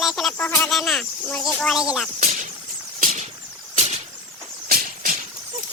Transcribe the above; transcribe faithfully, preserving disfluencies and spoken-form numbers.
এইফালে পহৰা যায় না মুৰ্গী পোৱালিবিলাক।